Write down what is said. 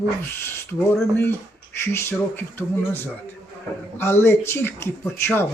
Був створений 6 років тому назад, але тільки почав.